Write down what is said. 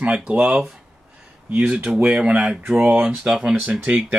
My glove, use it to wear when I draw and stuff on the Cintiq.